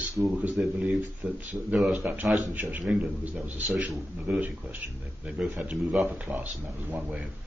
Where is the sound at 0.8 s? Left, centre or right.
Right.